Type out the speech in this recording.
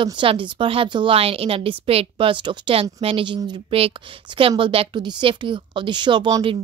Circumstances. Perhaps the lion, in a desperate burst of strength, managing to break, scramble back to the safety of the shore, bounding.